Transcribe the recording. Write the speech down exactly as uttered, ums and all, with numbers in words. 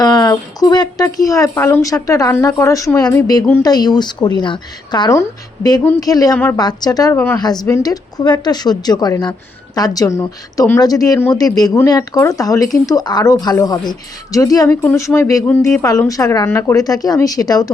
খুব একটা কি হয়, পালং শাকটা রান্না করার সময় আমি বেগুনটা ইউজ করি না, কারণ বেগুন খেলে আমার বাচ্চাটার বা আমার হাজব্যান্ডের খুব একটা সহ্য করে না। তার জন্য তোমরা যদি এর মধ্যে বেগুন অ্যাড করো তাহলে কিন্তু আরও ভালো হবে। যদি আমি কোনো সময় বেগুন দিয়ে পালং শাক রান্না করে থাকি, আমি সেটাও।